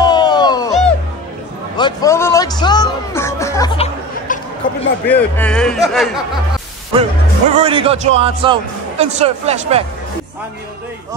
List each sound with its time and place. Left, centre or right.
0.0 s music: centre
1.8 s music: centre
5.0 s speech: centre
6.9 s speech: centre